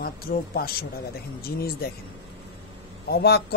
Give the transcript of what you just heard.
মাত্র 500 টাকা। দেখেন জিনিস দেখেন, অবাক।